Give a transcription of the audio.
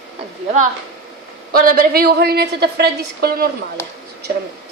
E via, va. Guarda, preferivo Five Nights at Freddy's quello normale, sinceramente.